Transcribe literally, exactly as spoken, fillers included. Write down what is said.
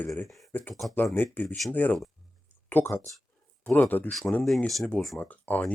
Ve tokatlar net bir biçimde yer alır. Tokat, burada düşmanın dengesini bozmak, ani.